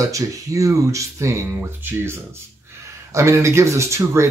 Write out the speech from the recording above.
Such a huge thing with Jesus. I mean, and it gives us two great